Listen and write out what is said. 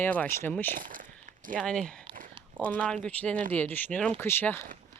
Başlamış. Yani onlar güçlenir diye düşünüyorum. Kışa.